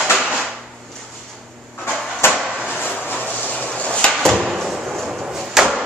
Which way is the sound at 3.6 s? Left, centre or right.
Left.